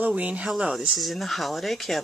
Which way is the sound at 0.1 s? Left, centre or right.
Right.